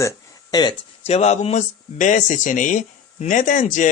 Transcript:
Evet, cevabımız B seçeneği. Neden C?